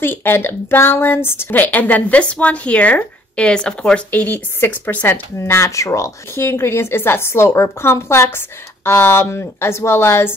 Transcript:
And balanced. Okay, and then this one here is, of course, 86% natural. Key ingredients is that slow herb complex, as well as